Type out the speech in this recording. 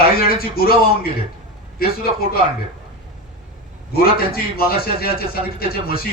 काही जणांची गुरं वाहून गेलेत, ते सुद्धा फोटो आणले. गुरं त्यांची मगाशी याच्यात सांगितलं, त्याच्या म्हशी.